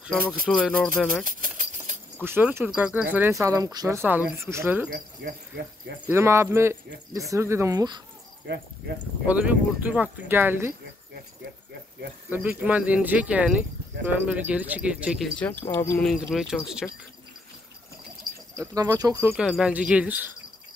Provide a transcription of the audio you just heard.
Şu an bakın Tuğlay'ın orada hemen. Kuşları uçurduk arkadaşlar. En sağlam kuşları, sağlam düz kuşları. Dedim abime bir sırık dedim vur. O da bir vurdu, baktı geldi. Tabii büyük ihtimalle inecek yani. Ben böyle geri çekileceğim. Abim bunu indirmeye çalışacak. Zaten hava çok soğuk yani, bence gelir.